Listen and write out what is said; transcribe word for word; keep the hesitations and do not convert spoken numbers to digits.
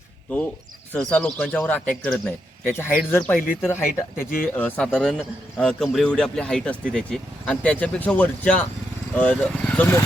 तो सहसा लोकांच्यावर अटॅक करत नाही. त्याची हाईट जर पाहिली तर हाईट त्याची अ, साधारण अ, कमरे एवढी आपली हाईट असते त्याची आणि त्याच्यापेक्षा वरच्या अ, जर.